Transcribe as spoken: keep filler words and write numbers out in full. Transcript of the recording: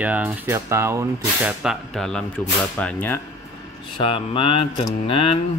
Yang setiap tahun dicetak dalam jumlah banyak, sama dengan.